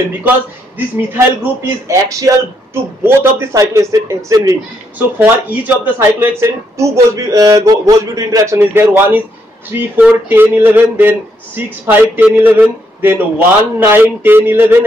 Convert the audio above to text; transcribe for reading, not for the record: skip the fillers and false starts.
Because this methyl group is axial to both of the cyclohexane ring. So for each of the cyclohexane, two gauche beauty interaction is there. One is 3, 4, 10, 11, then 6, 5, 10, 11, then 1, 9, 10, 11,